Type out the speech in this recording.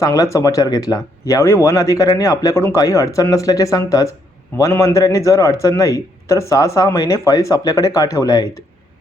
चांगलाच समाचार घेतला. यावेळी वन अधिकाऱ्यांनी आपल्याकडून काही अडचण नसल्याचे सांगताच वनमंत्र्यांनी जर अडचण नाही तर 6-6 महिने फाईल्स आपल्याकडे का ठेवल्या आहेत?